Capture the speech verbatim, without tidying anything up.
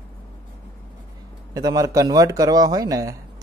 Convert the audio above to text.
ને તમારે કન્વર્ટ કરવા હોય ને.